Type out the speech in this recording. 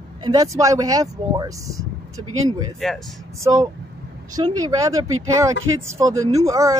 And that's why we have wars to begin with. Yes. So shouldn't we rather prepare our kids for the new earth?